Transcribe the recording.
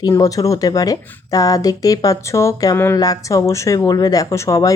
3 বছর হতে পারে। তা দেখতেই পাচ্ছ কেমন লাগছে অবশ্যই বলবে। দেখো সবাই।